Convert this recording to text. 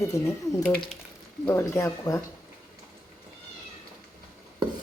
ಇದ್ದೀನಿ, ಒಂದು ಬೌಲ್ಗೆ ಹಾಕುವ.